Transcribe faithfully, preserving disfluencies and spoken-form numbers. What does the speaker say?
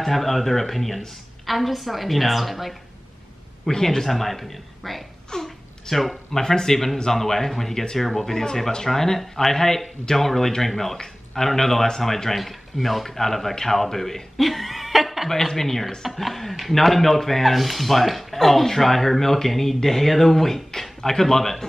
To have other opinions. I'm just so interested. You know, like, we can't just have my opinion. Right. So my friend Steven is on the way. When he gets here, we'll videotape us trying it. I don't really drink milk. I don't know the last time I drank milk out of a cow boobie. But it's been years. Not a milk fan, but I'll try her milk any day of the week. I could love it.